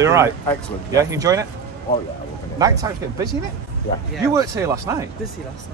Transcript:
You're right. Excellent. Yeah, you enjoying it? Oh yeah, I love it. Night time's getting busy, isn't it? Yeah. You worked here last night. Busy last night.